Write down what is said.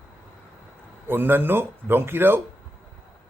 অন্যান্য ডঙ্কিরাও।